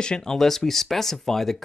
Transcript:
Unless we specify the